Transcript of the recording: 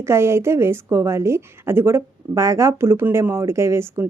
అయితే వేసుకోవాలి. అది కూడా బాగా పులుపుండే మామిడికాయ వేసుకుంటే.